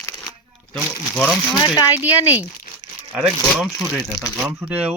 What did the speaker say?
তো গরম স্যুট। আমার একটা আইডিয়া নেই। আরে গরম স্যুট এটা, তা গরম স্যুটে।